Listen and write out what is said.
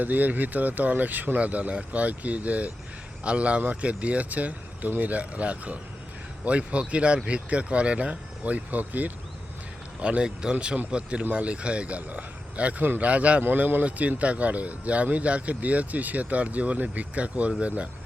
এর ভিতরে তো অনেক সোনা দানা। কয় কি যে আল্লাহ আমাকে দিয়েছে, তুমি রাখো। ওই ফকির আর ভিক্ষা করে না, ওই ফকির অনেক ধন সম্পত্তির মালিক হয়ে গেল। এখন রাজা মনে মনে চিন্তা করে যে আমি যাকে দিয়েছি সে তো আর জীবনে ভিক্ষা করবে না।